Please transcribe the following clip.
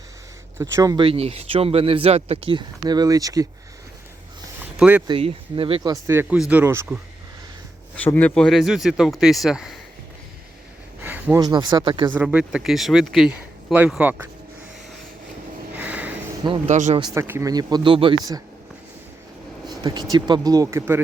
То чом би й ні? Чом би не взяти такі невеличкі плити і не викласти якусь дорожку. Щоб не по грязюці товктися, можна все-таки зробити такий швидкий лайфхак. Ну, навіть ось такі мені подобаються. Такі типа блоки.